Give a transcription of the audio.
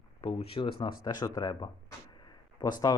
Получилось у нас те, що треба. Поставив.